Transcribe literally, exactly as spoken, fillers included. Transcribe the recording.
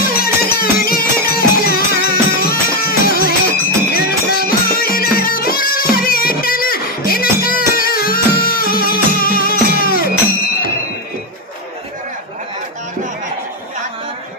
ಹುಡುಗ ನೀಡೋಲ. ಕೆಲಸ ಮಾಡಿದರ ಮುರಿದ ಬೇಟನ ನಿನ ಕಾಲ.